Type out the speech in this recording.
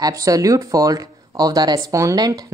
Absolute fault of the respondent.